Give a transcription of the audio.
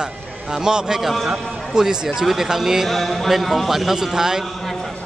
มอบให้กับผู้ที่เสียชีวิตในครั้งนี้เป็นของขวัญครั้งสุดท้าย